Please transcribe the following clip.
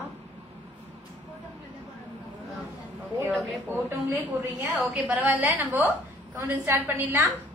போட்டவங்களே போடுறீங்க. ஓகே, பரவாயில்ல, நம்ம கவுண்டிங் ஸ்டார்ட் பண்ணிடலாம்.